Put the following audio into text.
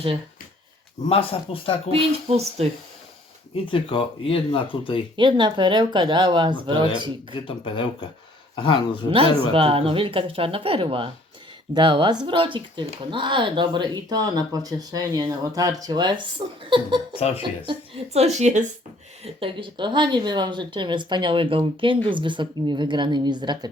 Masa pustaków Pięć pustych. I tylko jedna tutaj. Jedna perełka dała zwrocik. Gdzie tam perełka? Aha, no że perła tylko. Nazwa, no wielka to czarna perła. Dała zwrocik tylko. No ale dobre i to na pocieszenie, na otarcie łez. Coś jest. Coś jest. Także kochani, my Wam życzymy wspaniałego weekendu z wysokimi wygranymi z.